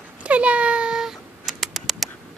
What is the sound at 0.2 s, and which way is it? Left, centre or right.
Cat, centre.